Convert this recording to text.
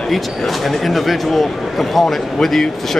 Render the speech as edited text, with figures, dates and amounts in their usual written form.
Each and individual component with you to show.